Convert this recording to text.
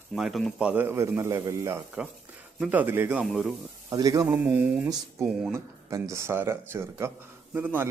നന്നായിട്ടൊന്ന് പത വരുന്ന ലെവലിലാക്കുക. എന്നിട്ട് അതിലേക്ക് നമ്മൾ 3 സ്പൂണ് പഞ്ചസാര ചേർക്കുക. എന്നിട്ട്